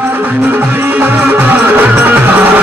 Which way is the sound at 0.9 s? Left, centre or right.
Right.